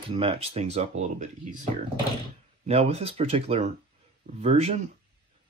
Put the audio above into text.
Can match things up a little bit easier. Now with this particular version,